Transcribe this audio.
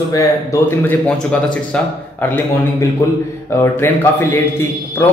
सुबह 2-3 बजे पहुंच चुका था सिरसा, अर्ली मॉर्निंग बिल्कुल। और ट्रेन काफ़ी लेट थी।